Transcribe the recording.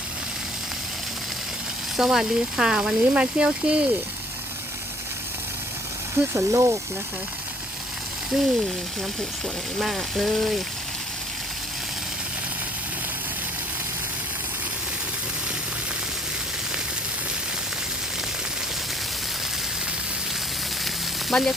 สวัสดีค่ะ วันนี้มาเที่ยวที่ พืชสวนโลกนะคะ นี่น้ำพุสวยมากเลย บรรยา